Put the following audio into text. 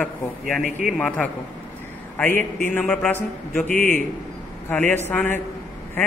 को, यानी कि माथा को। आइए 3 नंबर प्रश्न जो कि खाली स्थान है।